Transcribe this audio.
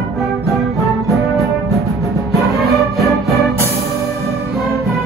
(no speech)